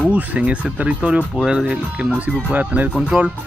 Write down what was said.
Usen ese territorio, que el municipio pueda tener control.